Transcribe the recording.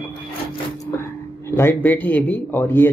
Light weight है ये भी, और ये।